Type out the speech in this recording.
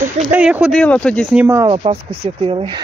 Та я ходила тоді, знімала, паску святили.